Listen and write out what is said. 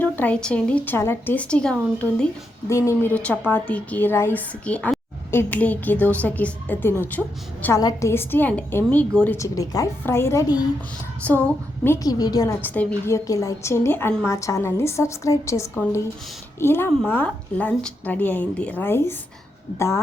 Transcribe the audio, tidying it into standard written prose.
మీరు ట్రై చేయండి, చాలా టేస్టీగా ఉంటుంది. దీన్ని మీరు చపాతీకి, రైస్కి, ఇడ్లీకి, దోశకి తినొచ్చు. చాలా టేస్టీ అండ్ ఎమ్మీ గోరి చిక్కుడుకాయ fry ready. So మీకు ఈ వీడియో నచ్చితే వీడియోకి లైక్ చేయండి అండ్ మా ఛానల్ని సబ్స్క్రైబ్ చేసుకోండి. ఇలా మా లంచ్ రెడీ అయింది. రైస్, దాల్.